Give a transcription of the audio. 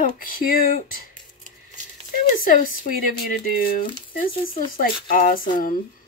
So cute. It was so sweet of you to do. This is just like awesome.